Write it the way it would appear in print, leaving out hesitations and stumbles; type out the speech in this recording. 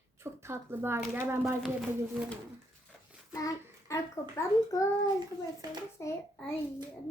Çok tatlı Barbie'ler. Ben Barbie'lere bayılıyorum. Ben arkabam. Ay.